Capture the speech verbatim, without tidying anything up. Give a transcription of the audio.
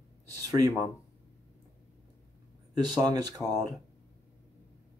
This is for you, Mom. This song is called